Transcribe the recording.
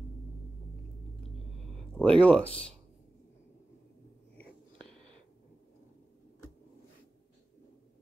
Legolas.